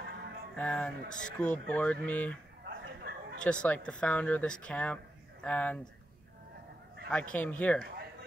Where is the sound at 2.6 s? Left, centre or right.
Right.